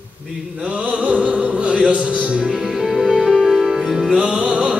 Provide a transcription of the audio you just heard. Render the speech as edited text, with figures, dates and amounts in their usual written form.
みんなは優しい、みんな。